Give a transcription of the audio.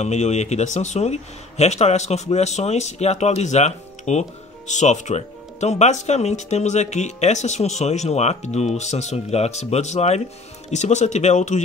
Melhoria aqui da Samsung, restaurar as configurações e atualizar o software. Então, basicamente, temos aqui essas funções no app do Samsung Galaxy Buds Live. E se você tiver outros